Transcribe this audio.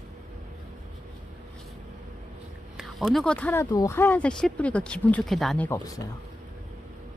어느 것 하나도 하얀색 실뿌리가 기분 좋게 난 애가 없어요.